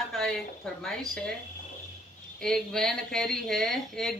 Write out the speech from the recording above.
का एक फरमाइश है, एक बहन कह रही है, एक।